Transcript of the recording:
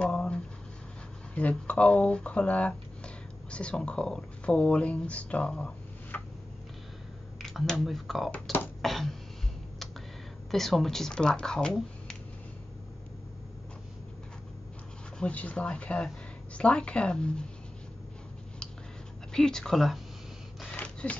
One is a gold colour. What's this one called? Falling Star. And then we've got this one, which is Black Hole, which is like a, it's like a pewter colour. So it's